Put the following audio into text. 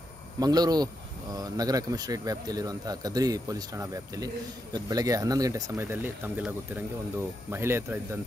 ಮಂಗಳೂರು ನಗರ commissionerate ವ್ಯಾಪ್ತಿಯಲ್ಲಿರುವಂಥ Kadri police ಠಾಣಾ ವ್ಯಾಪ್ತಿಯಲ್ಲಿ ಇವತ್ತು ಬೆಳಗ್ಗೆ 11 ಗಂಟೆ ಸಮಯದಲ್ಲಿ ತಮಗೆಲ್ಲ ಗೊತ್ತಿರೋಂಗೆ ಒಂದು ಮಹಿಳೆ ಹತ್ರ ಇದ್ದಂಥ.